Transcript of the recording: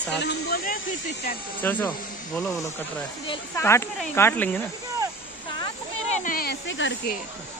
हम बोल रहे हैं फिर से स्टार्ट करो। चलो चलो बोलो बोलो, कट रहा है, काट लेंगे ना, साथ में रहना है ऐसे करके।